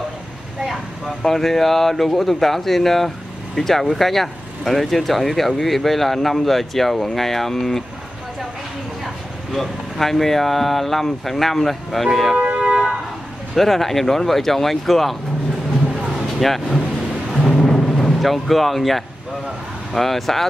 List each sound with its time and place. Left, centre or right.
0.7 s speech: centre
9.0 s speech: centre
12.5 s a sound: centre
13.6 s speech: centre
16.3 s speech: centre
17.6 s music: centre
19.9 s speech: centre